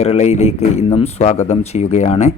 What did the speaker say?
കേരളയിലേക്ക് ഇന്നും സ്വാഗതം ചെയ്യുകയാണ്.